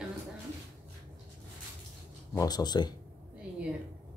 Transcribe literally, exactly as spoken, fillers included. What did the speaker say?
Mau sầu xì.